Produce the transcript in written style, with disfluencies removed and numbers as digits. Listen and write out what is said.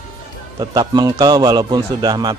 Tetap mengkel walaupun sudah matang.